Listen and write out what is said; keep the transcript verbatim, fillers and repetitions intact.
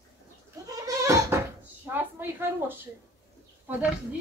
Сейчас, мои хорошие. Подожди.